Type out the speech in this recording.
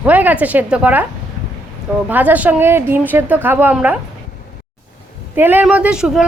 হয়ে গেছে সেদ্ধ করা। তো ভাজার সঙ্গে ডিম সেদ্ধ খাবো আমরা। তেলের মধ্যে শুকনো।